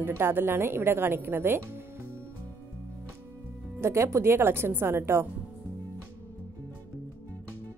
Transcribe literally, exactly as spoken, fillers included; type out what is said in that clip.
കേട്ടോ. അതെല്ലാം ഇവിടെ കാണിക്കുന്നത്. ഇതൊക്കെ പുതിയ കളക്ഷൻസ് ആണ് കേട്ടോ.